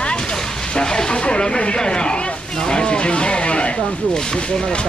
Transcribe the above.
来，好，哥哥人要鱼仔啊，来1000块啊来。上次我不是说那个。